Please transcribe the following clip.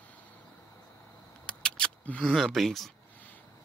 Binks.